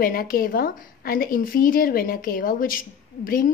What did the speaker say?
Vena cava and the inferior vena cava, which bring